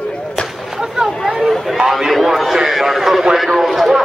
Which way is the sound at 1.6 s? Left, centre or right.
Centre.